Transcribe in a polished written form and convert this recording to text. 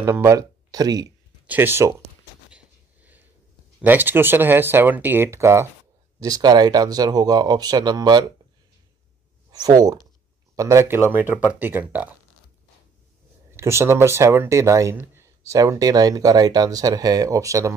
Number 3, 600। Next question है 78 का, जिसका राइट आंसर होगा option number 4, 15 kilometre प्रति घंटा। क्वेश्चन नंबर 79 का राइट आंसर है ऑप्शन नंबर